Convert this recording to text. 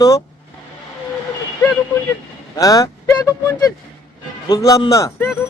তো? বেগম মঞ্জিল। হ্যাঁ? বেগম মঞ্জিল। বুঝলাম না। বেগম।